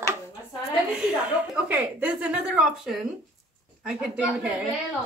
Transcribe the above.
Let me see that. Okay, there's another option I could do here.